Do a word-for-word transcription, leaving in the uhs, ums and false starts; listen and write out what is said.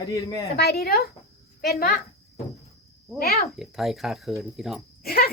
ดีแม่ สบายดีเด้อเป็นบ่ แล้ว เก็บไทยค่าเคินพี่น้อง.